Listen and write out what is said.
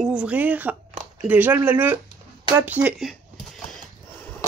Ouvrir déjà le papier.